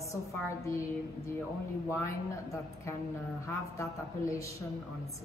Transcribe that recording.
So far, the only wine that can have that appellation on its